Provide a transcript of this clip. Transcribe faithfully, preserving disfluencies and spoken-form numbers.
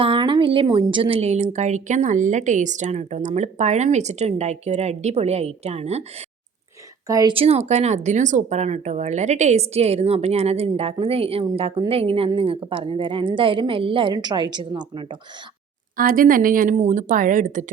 കാണാൻ വലിയ മൊഞ്ചൊന്നുമില്ലെങ്കിലും കഴിക്കാൻ നല്ല ടേസ്റ്റാണ് കേട്ടോ. നമ്മൾ പഴം വെച്ചിട്ട് ഉണ്ടാക്കിയ ഒരു അടിപൊളി ഐറ്റമാണ്. കഴിച്ചു നോക്കാൻ അതിലും സൂപ്പറാണ് കേട്ടോ. വളരെ ടേസ്റ്റി ആയിരുന്നു. അപ്പോൾ ഞാനത് ഉണ്ടാക്കുന്നത് ഉണ്ടാക്കുന്നത് എങ്ങനെയാണെന്ന് നിങ്ങൾക്ക് പറഞ്ഞു തരാം. എന്തായാലും എല്ലാവരും ട്രൈ ചെയ്ത് നോക്കണം കേട്ടോ. ആദ്യം തന്നെ ഞാൻ മൂന്ന് പഴം എടുത്തിട്ടുണ്ട്.